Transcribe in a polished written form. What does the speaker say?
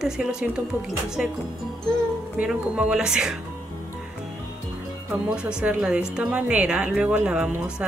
Sí lo siento un poquito seco. ¿Vieron cómo hago la ceja? Vamos a hacerla de esta manera, luego la vamos a